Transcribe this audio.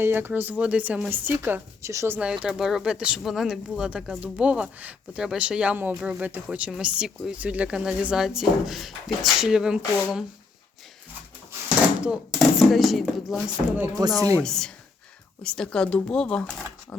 Як розводиться мастіка, чи що з нею треба робити, щоб вона не була така дубова, бо треба ще яму обробити, хочу мастікою цю для каналізації під щільовим полом. То скажіть, будь ласка, бо вона ось така дубова. А